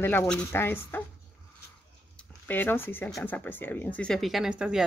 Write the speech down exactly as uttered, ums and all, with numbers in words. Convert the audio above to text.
De la bolita esta, pero sí se alcanza a apreciar bien. Si se fijan, estas ya